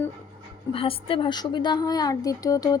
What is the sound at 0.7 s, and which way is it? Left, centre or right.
A woman's voice, left.